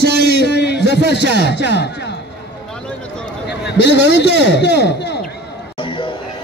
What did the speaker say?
سائين ظفر شاهه. بل گهڻو ٿيو؟